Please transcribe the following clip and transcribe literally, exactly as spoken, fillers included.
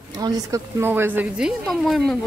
Он здесь как-то новое заведение, по-моему.